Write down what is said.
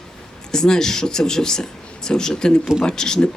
Знаєш, що це вже все. Це вже ти не побачиш, не.